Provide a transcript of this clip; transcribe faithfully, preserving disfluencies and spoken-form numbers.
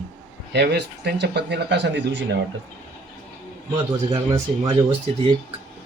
ह्यावेळेस त्यांच्या पत्नीला का संधी देऊशी नाही वाटत? महत्त्वाचं कारण असे, माझ्या वस्तीत एक.